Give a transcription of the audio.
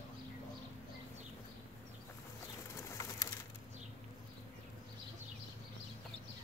(no speech)